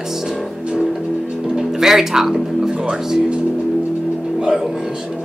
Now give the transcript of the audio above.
The very top, of course. By all means.